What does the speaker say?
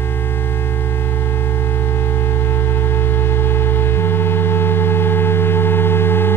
(no speech)